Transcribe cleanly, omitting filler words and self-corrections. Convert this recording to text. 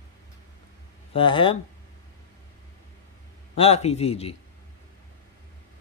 فاهم؟ ما في تيجي.